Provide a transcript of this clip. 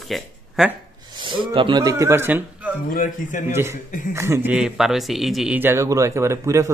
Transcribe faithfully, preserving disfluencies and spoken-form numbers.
হ্যাঁ, তো আপনারা দেখতে পাচ্ছেন যে যে পারভেজ এই যে এই জায়গাগুলো একেবারে পুড়ে।